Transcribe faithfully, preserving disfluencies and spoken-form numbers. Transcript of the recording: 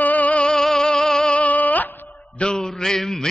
డోరే.